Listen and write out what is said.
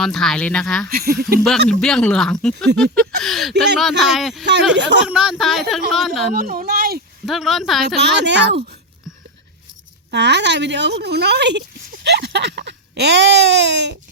อนถ่ายเลยนะคะ เบื้องหลัง ทั้งนอนถ่าย ทั้งนอนถ่ายทั้งนอน พวกหนูหน่อย ทั้งนอนถ่ายทั้งนอนตัด ป๋าถ่ายวิดีโอพวกหนูหน่อย เอ๊ะ